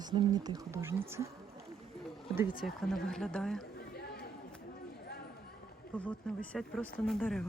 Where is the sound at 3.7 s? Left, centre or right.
Left.